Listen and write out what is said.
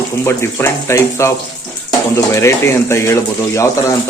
ತುಂಬಾ different types of ಒಂದು variety ಅಂತ ಹೇಳ್ಬೋದು. ಯಾವ ತರ ಅಂತ.